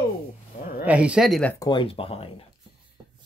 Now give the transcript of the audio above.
All right. Yeah, he said he left coins behind.